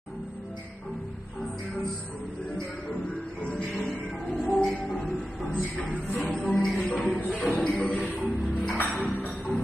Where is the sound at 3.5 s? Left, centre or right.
Centre.